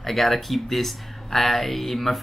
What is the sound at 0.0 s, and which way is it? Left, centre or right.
Speech, centre.